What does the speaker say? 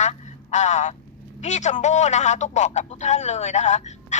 พี่จัมโบ้นะคะ ตุ๊กบอกกับทุกท่านเลยนะคะ